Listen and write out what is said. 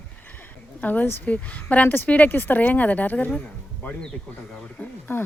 అవో స్పీడ్. మరి అంత స్పీడ్ ఎక్కిస్తారు ఏం కదా డాక్టర్ గారు? బాడీ వెయిట్ ఎక్కువ ఉంటుంది కాబట్టి.